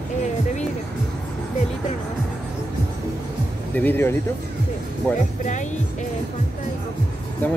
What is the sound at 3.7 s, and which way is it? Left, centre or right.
Speech, centre.